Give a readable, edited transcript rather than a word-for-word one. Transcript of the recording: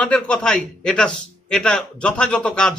ওনাদের কথাই এটা যথাযথ কাজ।